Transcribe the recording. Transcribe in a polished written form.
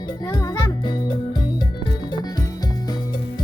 หนึ่งสองสาม